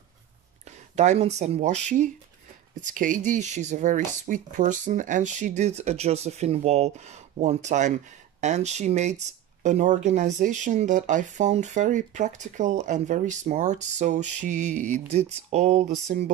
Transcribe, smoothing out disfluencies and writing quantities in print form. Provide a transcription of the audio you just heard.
Diamonds and Washi. It's Katie. She's a very sweet person, and she did a Josefin wall one time, and she made an organization that I found very practical and very smart. So she did all the